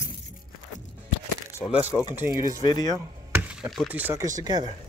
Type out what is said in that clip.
So let's go continue this video and put these suckers together.